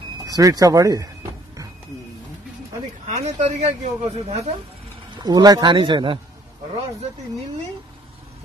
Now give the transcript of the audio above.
Sweet छ बढी। अनि खाने तरिका के हो कसो थाहा छ? उसलाई थाहा नै छैन। रस जति निल्ने।